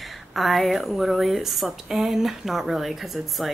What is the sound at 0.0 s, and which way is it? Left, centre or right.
Speech, centre.